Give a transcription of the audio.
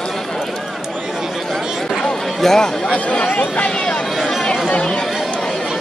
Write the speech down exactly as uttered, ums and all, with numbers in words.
Ya.